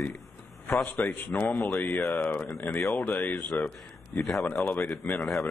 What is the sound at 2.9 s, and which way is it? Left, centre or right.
Speech, left.